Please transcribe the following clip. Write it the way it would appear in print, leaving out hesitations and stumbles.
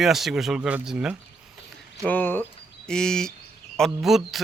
আসছি গোসল করার জন্য। তো এই অদ্ভুত।